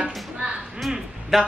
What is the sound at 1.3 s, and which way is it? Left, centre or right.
Speech, centre.